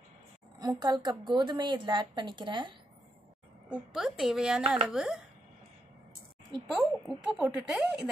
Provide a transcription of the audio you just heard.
3/4 cup கோதுமை இதில் add பண்ணிக்கிறேன். உப்பு தேவையான அளவு. இப்போது உப்பு போட்டுட்டு இதை